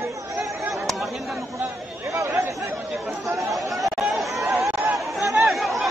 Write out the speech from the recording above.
మహేందర్ ను కూడా చేసినటువంటి పరిస్థితి.